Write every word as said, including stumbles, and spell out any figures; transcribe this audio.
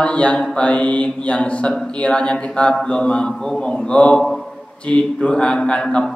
Yang baik yang sekiranya kita belum mampu, monggo didoakan.